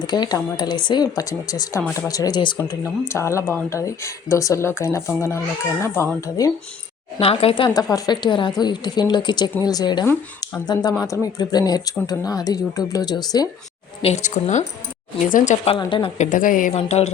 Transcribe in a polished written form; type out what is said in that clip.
అందుకే టమాటాలు వేసి పచ్చిమిర్చి వేసి టమాటా పచ్చడి చేసుకుంటున్నాము. చాలా బాగుంటుంది. దోశల్లోకైనా పొంగనాల్లోకైనా బాగుంటుంది. నాకైతే అంత పర్ఫెక్ట్గా రాదు ఈ టిఫిన్లోకి చట్నీలు చేయడం. అంతంత మాత్రమే ఇప్పుడిప్పుడే నేర్చుకుంటున్నా. అది యూట్యూబ్లో చూసి నేర్చుకున్నా. నిజం చెప్పాలంటే నాకు పెద్దగా ఏ వంటలు.